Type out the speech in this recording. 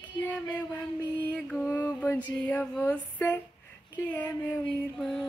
Que é meu amigo, bom dia você que é meu irmão.